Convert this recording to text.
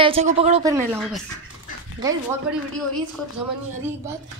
ऐसे को पकड़ो फिर नहलाओ बस। गाइस बहुत बड़ी वीडियो हो रही है, इसको समझ नहीं आ रही एक बात।